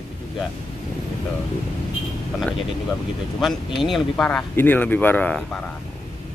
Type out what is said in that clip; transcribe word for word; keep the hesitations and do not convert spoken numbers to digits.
Itu juga gitu. Pernah kejadian juga begitu. Cuman ini lebih parah. Ini lebih parah. Lebih parah.